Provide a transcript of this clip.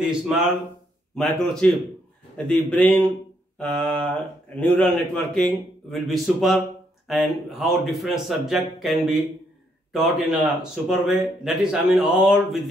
The small microchip, the brain neural networking will be super, and how different subject can be taught in a super way. That is, I mean, all with.